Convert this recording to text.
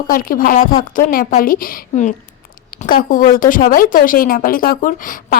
আর কি ভাড়া থাকতো, নেপালি কাকু বলতো সবাই। তো সেই নেপালি কাকুর।